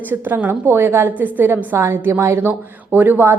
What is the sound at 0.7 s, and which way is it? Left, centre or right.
Speech, right.